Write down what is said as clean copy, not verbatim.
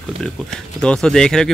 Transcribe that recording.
बिल्कुल। तो दोस्तों देख रहे हो कि।